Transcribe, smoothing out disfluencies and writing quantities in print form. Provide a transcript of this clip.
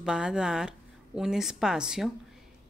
Va a dar un espacio.